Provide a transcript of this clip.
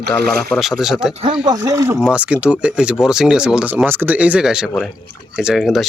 ডাল লাড়া পড়ার সাথে সাথে মাছ কিন্তু এই যে বড় চিংড়ি আছে বলতেছে, মাছ কিন্তু এই জায়গায় এসে পড়ে, এই জায়গায় কিন্তু।